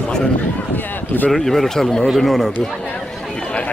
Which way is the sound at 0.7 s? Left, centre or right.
Left.